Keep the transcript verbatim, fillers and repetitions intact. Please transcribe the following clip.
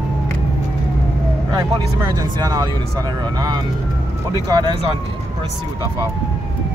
Right, police emergency and all units on the run, and public order is on the pursuit of a